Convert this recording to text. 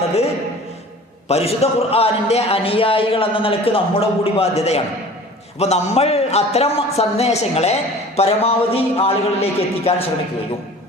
പരിശുദ്ധ ഖുർആനിന്റെ അനുയായികൾ എന്ന നിലക്ക് നമ്മുടെ കൂടി ബാധ്യതയാണ്. അപ്പൊ നമ്മൾ അത്തരം സന്ദേശങ്ങളെ പരമാവധി ആളുകളിലേക്ക് എത്തിക്കാൻ ശ്രമിക്കുകയും.